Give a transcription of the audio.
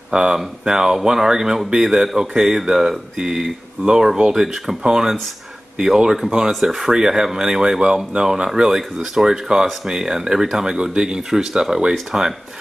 Now, one argument would be that, okay, the lower voltage components, the older components, they're free, I have them anyway. Well, no, not really, because the storage costs me, and every time I go digging through stuff, I waste time.